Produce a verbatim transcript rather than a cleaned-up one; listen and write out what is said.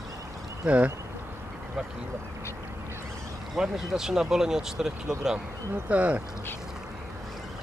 Nie. Dwa kilo. Ładnie się zaczyna boleń od czterech kilogramów. No tak.